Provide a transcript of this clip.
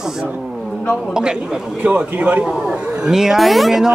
オッケー。今日は切り割り。 2杯目の。